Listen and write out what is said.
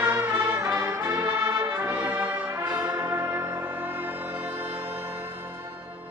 (no speech)